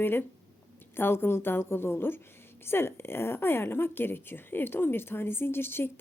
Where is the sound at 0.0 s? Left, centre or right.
Left.